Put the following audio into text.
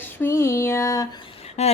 ಲಕ್ಷ್ಮಿಯ.